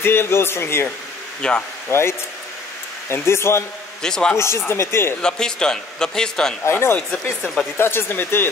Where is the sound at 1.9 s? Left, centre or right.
Left.